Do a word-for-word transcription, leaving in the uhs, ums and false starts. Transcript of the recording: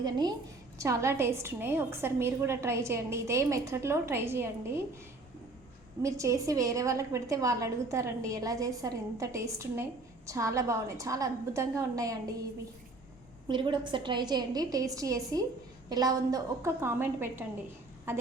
కానీ చాలా టేస్ట్ ఉన్నాయి. ఒకసారి మీరు కూడా ట్రై చేయండి, ఇదే మెథడ్లో ట్రై చేయండి. మీరు చేసి వేరే వాళ్ళకి పెడితే వాళ్ళు అడుగుతారండి, ఎలా చేస్తారు, ఎంత టేస్ట్ ఉన్నాయి, చాలా బాగున్నాయి, చాలా అద్భుతంగా ఉన్నాయండి ఇవి. మీరు కూడా ఒకసారి ట్రై చేయండి, టేస్ట్ చేసి ఎలా ఉందో ఒక్క కామెంట్ పెట్టండి. అదే.